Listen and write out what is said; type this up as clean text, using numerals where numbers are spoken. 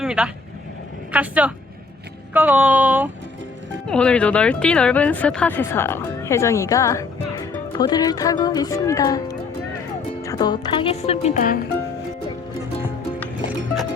입니다. 가시죠. Go go. 오늘도 넓디 넓은 spot에서 혜정이가 보드를 타고 있습니다. 저도 타겠습니다.